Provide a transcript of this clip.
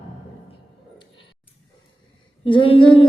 Jhunjhun.